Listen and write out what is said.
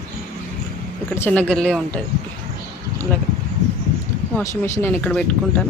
ఇక్కడ చిన్న గల్లీ ఉంటుంది. అలాగే వాషింగ్ మిషన్ నేను ఇక్కడ పెట్టుకుంటాను.